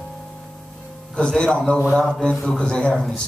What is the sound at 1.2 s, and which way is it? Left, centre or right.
A man's voice, centre.